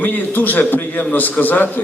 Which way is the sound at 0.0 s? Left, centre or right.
Left.